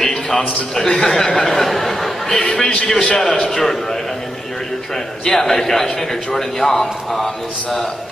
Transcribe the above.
Eat constantly. But you should give a shout out to Jordan, right? I mean, your trainer. Yeah, my trainer, Jordan Young, is.